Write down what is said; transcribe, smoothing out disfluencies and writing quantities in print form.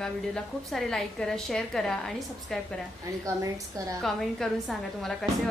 व्हिडिओला खूप सारे लाईक करा, शेअर करा आणि सबस्क्राईब करा. आणि कमेंट्स करा. कमेंट करून सांगा तुम्हाला कसे.